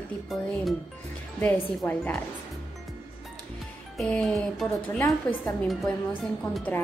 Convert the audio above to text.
Tipo de desigualdades. Por otro lado, pues también podemos encontrar